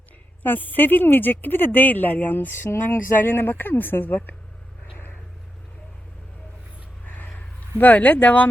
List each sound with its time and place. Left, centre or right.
0.4 s speech: left
2.5 s speech: left
7.0 s a sound: left
7.3 s a man's voice: left